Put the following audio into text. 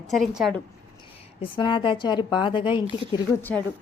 హెచ్చరించాడు. విశ్వనాథాచారి బాధగా ఇంటికి తిరిగొచ్చాడు.